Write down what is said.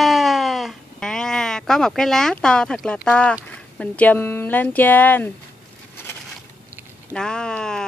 À, có một cái lá to thật là to, mình chùm lên trên. Đó.